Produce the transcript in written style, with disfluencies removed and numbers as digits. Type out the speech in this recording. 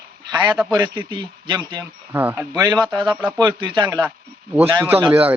हाय आता परिस्थिती जेमतेम. आणि बैल महत्वाचा आपला पळतोय चांगला. नाही. वस्तू चांगली लागली.